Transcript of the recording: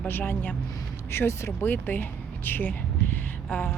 Бажання щось робити чи